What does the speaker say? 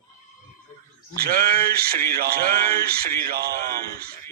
Jai Shri Ram, Jai Shri Ram.